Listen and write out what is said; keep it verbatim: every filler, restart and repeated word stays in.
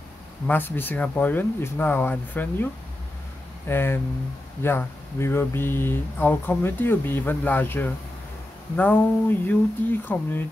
Must be Singaporean, if not I'll unfriend you. And yeah, we will be, our community will be even larger. Now U T community.